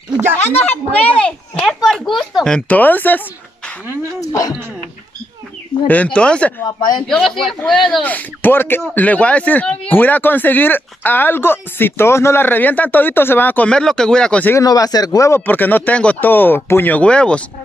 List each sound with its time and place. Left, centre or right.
0.4 s speech: left
1.5 s a sound: centre
1.9 s speech: centre
2.7 s speech: left
4.2 s speech: left
6.1 s speech: centre
8.0 s speech: left
13.7 s speech: centre
14.6 s speech: left
15.4 s speech: left